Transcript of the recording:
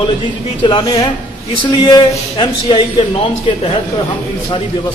Colleges भी चलाने हैं, इसलिए एमसीआई के नॉर्म्स के तहत हम इन सारी व्यवस्था।